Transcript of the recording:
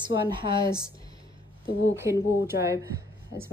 This one has the walk-in wardrobe as